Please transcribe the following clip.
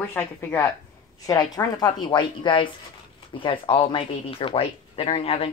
Wish I could figure out, should I turn the puppy white, you guys? Because all my babies are white that are in heaven.